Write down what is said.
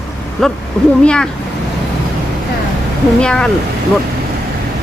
รถหูเมีย ค่ะ หูเมียกันรถ